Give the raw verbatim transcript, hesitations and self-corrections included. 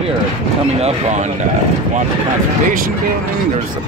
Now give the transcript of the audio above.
We are coming up on uh, Water Conservation Building. There's the